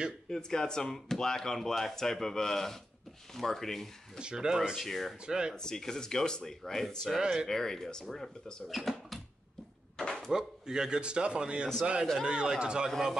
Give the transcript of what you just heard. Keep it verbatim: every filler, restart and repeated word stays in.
It's got some black on black type of uh, marketing It sure does. approach here. That's right. Let's see, because it's ghostly, right? so That's right. It's very ghostly. We're gonna put this over here. Whoop, you got good stuff on the inside. I know you like to talk about